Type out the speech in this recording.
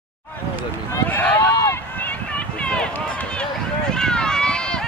What does that mean?